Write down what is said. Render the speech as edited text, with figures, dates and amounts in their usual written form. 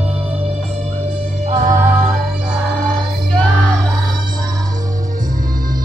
Atas segala.